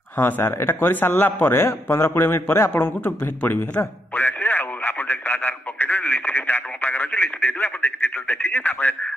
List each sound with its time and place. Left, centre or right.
0.2 s a man's voice: left
2.7 s radio: left